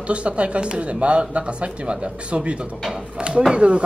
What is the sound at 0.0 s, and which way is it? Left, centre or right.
Speech, right.